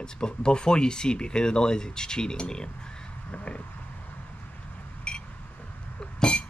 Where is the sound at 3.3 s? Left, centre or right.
Left.